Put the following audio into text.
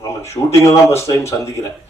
ஆமாம், ஷூட்டிங்கில் தான் ஃபஸ்ட் டைம் சந்திக்கிறேன்.